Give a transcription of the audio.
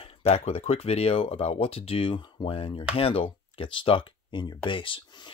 Back with a quick video about what to do when your handle gets stuck in your base.